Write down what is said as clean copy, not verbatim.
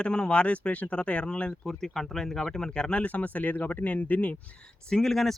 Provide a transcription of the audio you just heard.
అయితే మనం వారధి స్ప్రే చేసిన తర్వాత ఎర్రనల్లి అనేది పూర్తిగా కంట్రోల్ అయింది కాబట్టి మనకి ఎర్రనల్లి సమస్య లేదు కాబట్టి నేను దీన్ని సింగిల్గానే.